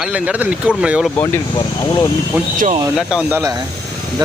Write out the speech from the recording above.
காலையில் இந்த இடத்துல நிற்க விட முடியாது, எவ்வளோ வண்டி இருக்கு பாருங்க. அவ்வளோ கொஞ்சம் லேட்டாக வந்தாலும் இந்த.